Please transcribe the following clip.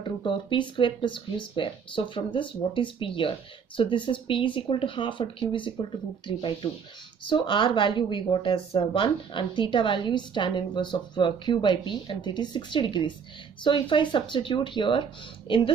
Root over p square plus q square. So from this, what is p here? So this is p is equal to half and q is equal to root 3 by 2. So r value we got as 1 and theta value is tan inverse of q by p, and it is 60 degrees. So if I substitute here in this